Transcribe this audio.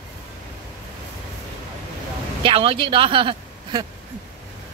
Cái ông nói chiếc đó.